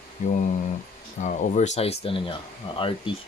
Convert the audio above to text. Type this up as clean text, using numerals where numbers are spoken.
Yung oversized ano niya, RT.